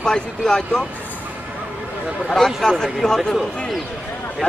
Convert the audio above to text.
পাইছি, তুই আয় তো। আর আকাশে কি হচ্ছে বুঝছিস?